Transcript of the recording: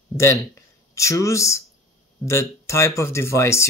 Then choose the type of device.